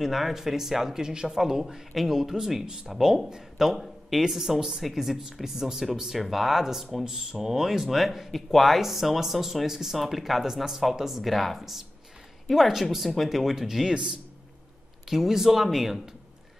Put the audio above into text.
Diferenciado que a gente já falou em outros vídeos, tá bom? Então, esses são os requisitos que precisam ser observados, as condições, não é? E quais são as sanções que são aplicadas nas faltas graves. E o artigo 58 diz que o isolamento